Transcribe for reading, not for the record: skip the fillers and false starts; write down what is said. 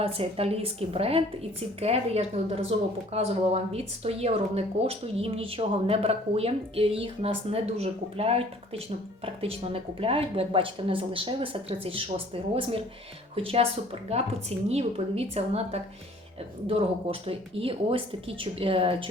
Це італійський бренд, і ці кеди, я ж неодноразово показувала вам, від 100 євро вони коштують, їм нічого не бракує, і їх в нас не дуже купляють, практично не купляють, бо, як бачите, вони залишилися, 36 розмір. Хоча Суперга по ціні, ви подивіться, вона так дорого коштує. І ось такі.